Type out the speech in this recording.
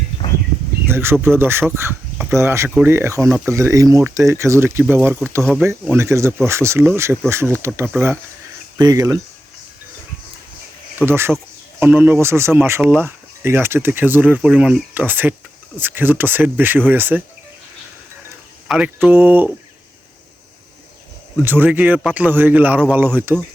যাই হোক, সুপ্রিয় দর্শক, আপনারা আশা করি এখন আপনাদের এই মুহূর্তে খেজুরে কী ব্যবহার করতে হবে, অনেকের যে প্রশ্ন ছিল সেই প্রশ্নের উত্তরটা আপনারা পেয়ে গেলেন। তো দর্শক, অন্যান্য বছর চেয়ে মাশাআল্লাহ এই গাছটিতে খেজুরের পরিমাণটা খেজুরটা সেট বেশি হয়েছে। আর একটু ঝরে গিয়ে পাতলা হয়ে গেলে আরও ভালো হতো।